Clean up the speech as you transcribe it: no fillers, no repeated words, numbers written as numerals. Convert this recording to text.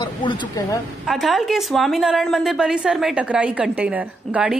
उड़ चुके हैं। अथाल के स्वामीनारायण मंदिर परिसर में टकराई कंटेनर गाड़ी।